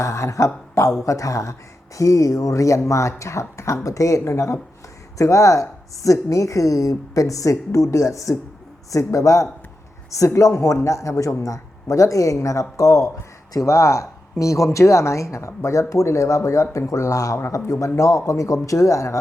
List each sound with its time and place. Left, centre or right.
0.0 s a woman's voice: left